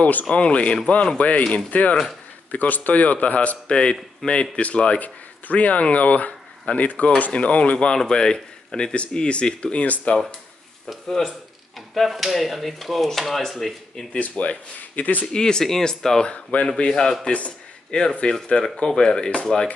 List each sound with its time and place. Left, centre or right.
0.0 s speech: left
3.6 s a man's voice: centre
11.1 s speech: centre
14.1 s speech: left
15.3 s speech: centre